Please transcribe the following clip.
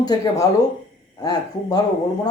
থেকে ভালো, হ্যাঁ খুব ভালো বলবো না।